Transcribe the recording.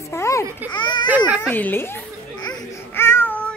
Hat. You silly.